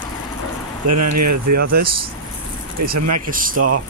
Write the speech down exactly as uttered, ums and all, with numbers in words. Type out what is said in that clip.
than any of the others. It's a megastore.